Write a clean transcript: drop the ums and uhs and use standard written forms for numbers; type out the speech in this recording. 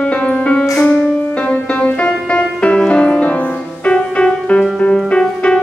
(no speech)